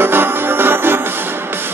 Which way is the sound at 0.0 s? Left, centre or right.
Right.